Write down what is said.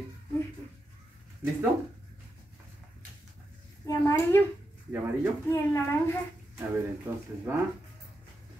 ¿Listo? Y amarillo. ¿Y amarillo? Y el naranja. A ver, entonces va.